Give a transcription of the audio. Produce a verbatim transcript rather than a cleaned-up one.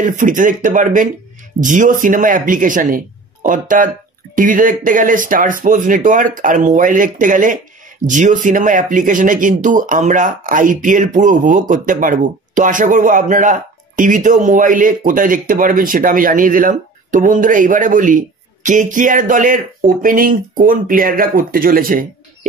ফ্রিতে দেখতে পারবেন জিও সিনেমা অ্যাপ্লিকেশানে। অর্থাৎ টিভিতে দেখতে গেলে star sports network আর মোবাইলে দেখতে গেলে জিও সিনেমা অ্যাপ্লিকেশনে কিন্তু আমরা আইপিএল পুরো উপভোগ করতে পারবো। তো আশা করবো আপনারা টিভিতেও মোবাইলে কোথায় দেখতে পারবেন সেটা আমি জানিয়ে দিলাম। তো বন্ধুরা, এবারে বলি কেকেআর দলের ওপেনিং কোন প্লেয়াররা করতে চলেছে।